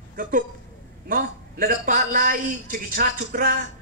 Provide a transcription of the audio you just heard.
Ka kup, mo, lada pat lai cha ki chad chukra,